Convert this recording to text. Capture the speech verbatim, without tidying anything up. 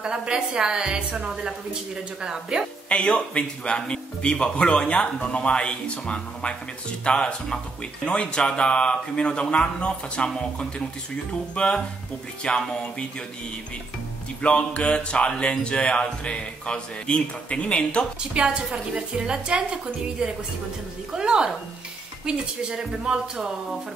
Calabrese e sono della provincia di Reggio Calabria. E io ventidue anni, vivo a Bologna, non ho mai, insomma, non ho mai cambiato città, sono nato qui. Noi già da più o meno da un anno facciamo contenuti su YouTube, pubblichiamo video di, di vlog, challenge e altre cose di intrattenimento. Ci piace far divertire la gente e condividere questi contenuti con loro, quindi ci piacerebbe molto far